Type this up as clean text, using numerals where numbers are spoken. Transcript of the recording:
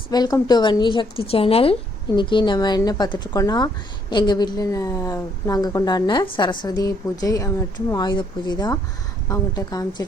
Welcome to our New Sakthi channel. இன்றைக்கி நம்ம என்ன பார்த்துட்ருக்கோன்னா, எங்கள் வீட்டில் நாங்கள் கொண்டாடின சரஸ்வதி பூஜை மற்றும் ஆயுத பூஜை தான் அவங்ககிட்ட காமிச்சிட்டு.